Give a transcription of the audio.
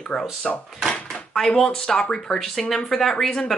Gross. So I won't stop repurchasing them for that reason, but